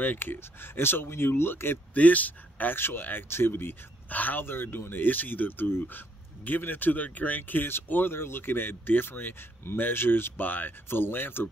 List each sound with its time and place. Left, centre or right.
0.0 s speech: left
2.0 s speech: left
2.7 s speech: left
4.1 s speech: left
4.5 s speech: left